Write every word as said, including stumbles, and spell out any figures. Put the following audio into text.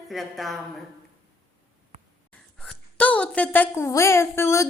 Святами. Хто це так весело?